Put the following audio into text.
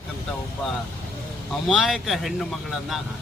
ಅಂತ ಒಬ್ಬ ಅಮಾಯಕ ಹೆಣ್ಣು ಮಗಳನ್ನು.